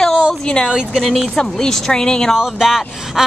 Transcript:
You know, he's gonna need some leash training and all of that.